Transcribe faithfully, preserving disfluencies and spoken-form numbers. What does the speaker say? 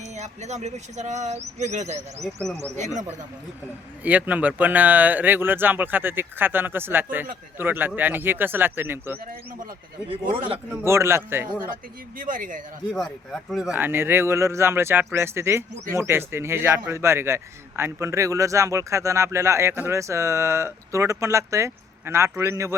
आपल्या जांभळीपेक्षा जरा वेगळंच आहे जरा. एक नंबर. एक नंबर जांभळ. एक नंबर. एक नंबर. पण रेग्युलर जांभळ खाता ते खाताना कसं लागतंय? तुरट लागतंय. तुरट लागतंय. आणि हे कसं लागतंय नेमकं? जरा एक नंबर लागतं. एक गोड लागतंय. गोड लागतंय. जरा त्याची बी बारीक आहे जरा. बी बारीक आहे, आटोळी बारीक. आणि रेग्युलर जांभळाचे आटोळे असते ते मोठे असते आणि हे जे आटोळे बारीक आहे. आणि पण रेग्युलर जांभळ खाताना आपल्याला एखाद्या वेळेस अं, तुरट पण लागतंय आणि आटोळे निबर.